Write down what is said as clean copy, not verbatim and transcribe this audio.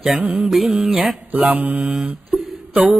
Chẳng biến nhát lòng. Tu.